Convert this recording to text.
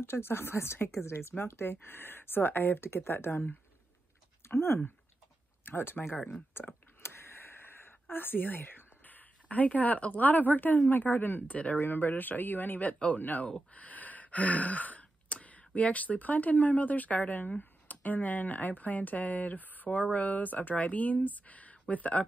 Jugs off last night because today's milk day. So I have to get that done. And then out to my garden. So I'll see you later. I got a lot of work done in my garden. Did I remember to show you any of it? Oh no. We actually planted my mother's garden, and then I planted 4 rows of dry beans with the